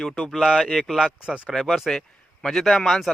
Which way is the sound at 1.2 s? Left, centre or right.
Right.